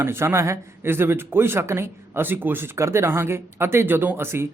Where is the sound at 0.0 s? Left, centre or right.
Right.